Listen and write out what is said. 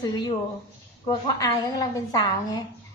สืออยู่ กลัวเขาอายเขากำลังเป็นสาวไง